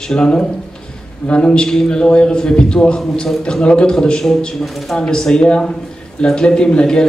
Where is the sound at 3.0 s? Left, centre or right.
Centre.